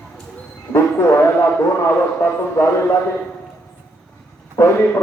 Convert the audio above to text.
भिक्खू व्हायला दोन अवस्थातून जावे लागेल. पहिली.